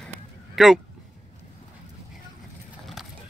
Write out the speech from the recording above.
Go.